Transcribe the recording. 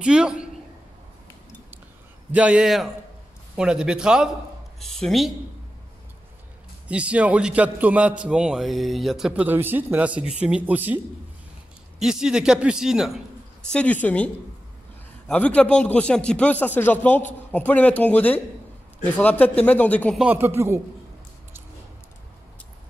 Derrière, on a des betteraves, semis. Ici, un reliquat de tomates, bon, il y a très peu de réussite, mais là, c'est du semis aussi. Ici, des capucines, c'est du semis. Alors, vu que la plante grossit un petit peu, ça, c'est le genre de plante, on peut les mettre en godet, mais il faudra peut-être les mettre dans des contenants un peu plus gros.